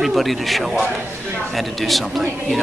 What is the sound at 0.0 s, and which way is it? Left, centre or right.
A man's voice, centre.